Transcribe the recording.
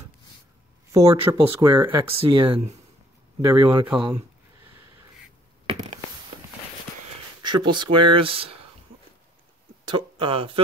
4 triple square XCN, whatever you want to call them. Triple squares,